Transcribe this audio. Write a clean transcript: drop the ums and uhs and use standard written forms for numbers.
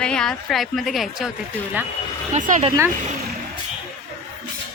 ह्या टाईपमध्ये घ्यायचे होते पिऊला. मस्त वाटत ना?